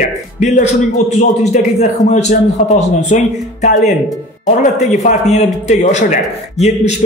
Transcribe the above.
Bellashuvning 36-daqiqasida himoyachilarimiz xatosidan so'ng Talen oraliqdagi farqni yana bittaga oshirdi.